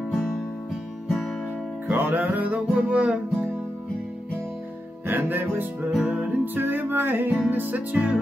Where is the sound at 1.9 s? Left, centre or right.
Right.